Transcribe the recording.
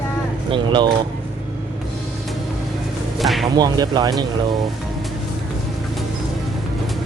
1 โล สั่งมะม่วงเรียบร้อย1 โล